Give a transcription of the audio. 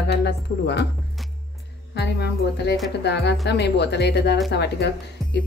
ගන්නත් පුළුවන්. හරි, මම බෝතලයකට දාගත්තා. මේ බෝතලයට දාලා තව ටිකක්.